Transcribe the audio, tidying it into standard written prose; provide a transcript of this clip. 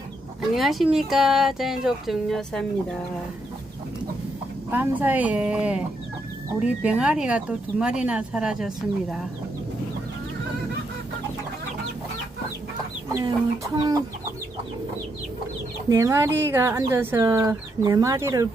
안녕하십니까. 자연속 정여사입니다. 밤사이에 우리 병아리가 또 두 마리나 사라졌습니다. 총 4마리가 앉아서 4마리를.